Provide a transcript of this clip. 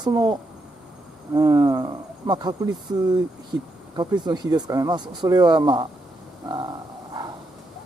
その、まあ、確率の比ですかね。まあ、それはまあ、